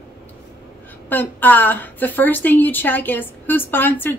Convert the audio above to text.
But the first thing you check is who sponsored.